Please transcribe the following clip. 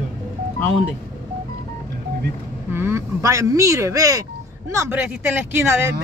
¿A dónde? Arribita. Vaya, mire, ve. No, hombre, si está en la esquina de.